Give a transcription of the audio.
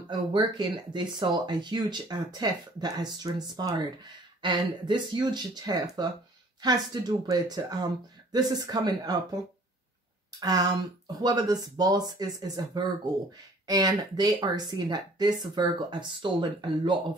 Working, they saw a huge theft that has transpired. And this huge theft has to do with, this is coming up. Whoever this boss is, is a Virgo. And they are seeing that this Virgo have stolen a lot of